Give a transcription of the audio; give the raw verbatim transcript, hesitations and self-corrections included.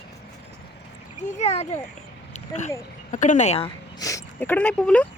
అక్కడ ఉన్నాయా? ఎక్కడున్నాయి పువ్వులు?